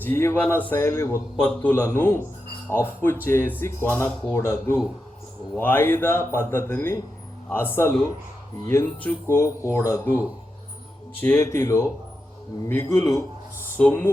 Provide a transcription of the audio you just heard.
జీవనశైలి ఉత్పత్తులను అప్పుచేసి కొనకూడదు. వాయిదా పద్ధతిని అసలు ఎంచుకోకూడదు. చేతిలో మిగులు సొమ్ము.